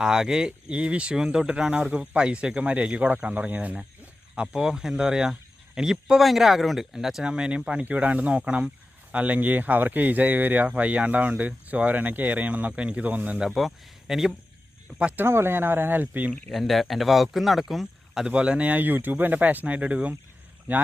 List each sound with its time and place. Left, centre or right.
0.0 s speech: centre
13.4 s speech: centre
15.2 s speech: right
16.5 s speech: centre